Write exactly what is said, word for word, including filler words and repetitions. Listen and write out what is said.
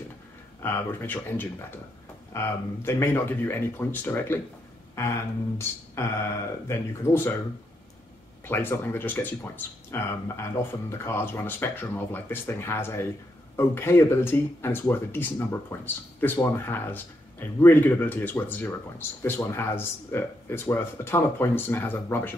Uh, which makes your engine better. Um, they may not give you any points directly, and uh, then you can also play something that just gets you points. Um, and often the cards run a spectrum of like, this thing has a okay ability and it's worth a decent number of points. This one has a really good ability, it's worth zero points. This one has, uh, it's worth a ton of points and it has a rubbish